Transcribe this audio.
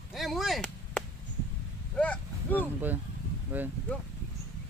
เอ้ยมวย เบิ่งเบิ่งเบิ่ง